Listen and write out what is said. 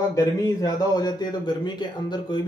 गर्मी ज़्यादा हो जाती है तो गर्मी के अंदर कोई भी।